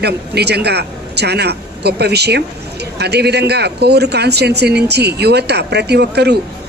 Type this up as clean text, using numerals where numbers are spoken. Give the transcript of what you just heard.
నిజంగా చాలా గొప్ప విషయం. అదేవిధంగా కోవూరు కాన్స్టిట్యున్సీ నుంచి యువత ప్రతి ఒక్కరూ.